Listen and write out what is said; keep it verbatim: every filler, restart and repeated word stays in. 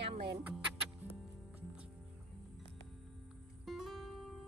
ញ៉ាំមែន?